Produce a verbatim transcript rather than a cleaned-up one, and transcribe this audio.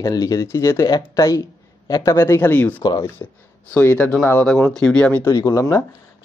এখানে লিখে দিচ্ছি, যেহেতু একটাই একটা ম্যাথেই খালি ইউজ করা হয়েছে, সো এটার জন্য আলাদা কোনো থিওরি আমি তৈরি করলাম না।